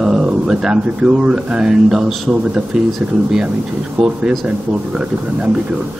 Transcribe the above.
With amplitude and also with the phase it will be having change, 4 phase and 4 different amplitude.